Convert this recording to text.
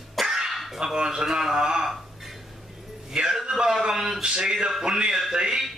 அப்ப அவன் சொன்னானா, இடது பாகம் செய்த புண்ணியத்தை.